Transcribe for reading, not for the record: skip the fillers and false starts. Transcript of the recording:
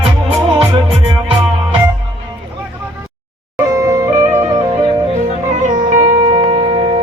દૂર.